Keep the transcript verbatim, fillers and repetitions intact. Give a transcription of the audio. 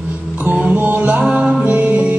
Como la.